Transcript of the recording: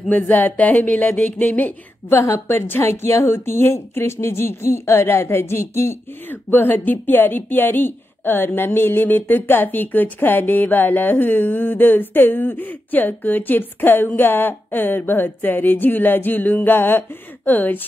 मजा आता है मेला देखने में। वहाँ पर झांकियाँ होती हैं कृष्ण जी की और राधा जी की, बहुत ही प्यारी प्यारी। और मैं मेले में तो काफी कुछ खाने वाला हूँ दोस्तों, चोको चिप्स खाऊंगा और बहुत सारे झूला झूलूंगा और।